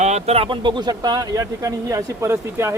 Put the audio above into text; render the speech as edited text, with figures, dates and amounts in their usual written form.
तर आपण बघू शकता या ठिकाणी ही अशी परिस्थिती आहे.